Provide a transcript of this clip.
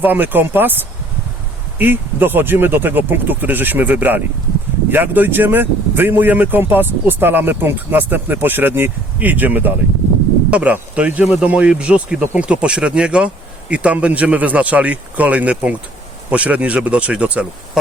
Chowamy kompas i dochodzimy do tego punktu, który żeśmy wybrali. Jak dojdziemy, wyjmujemy kompas, ustalamy punkt następny pośredni i idziemy dalej. Dobra, to idziemy do mojej brzuski, do punktu pośredniego i tam będziemy wyznaczali kolejny punkt pośredni, żeby dotrzeć do celu.